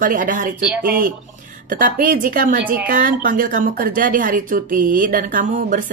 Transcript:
Ada hari cuti. Tetapi jika majikan panggil kamu kerja di hari cuti dan kamu.